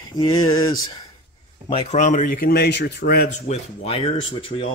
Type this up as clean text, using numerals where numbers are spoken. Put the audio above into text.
Is micrometer. You can measure threads with wires, which we all